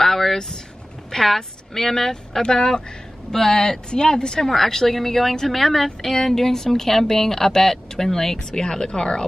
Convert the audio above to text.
Hours past Mammoth about, but yeah, this time we're actually gonna be going to Mammoth and doing some camping up at Twin Lakes. We have the car all